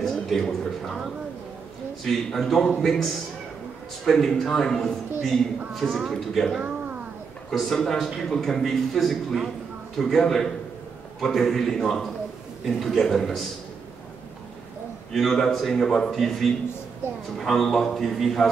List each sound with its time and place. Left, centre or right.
0.0 s speech: centre
2.0 s a man's voice: centre
7.5 s a man's voice: centre
15.1 s a man's voice: centre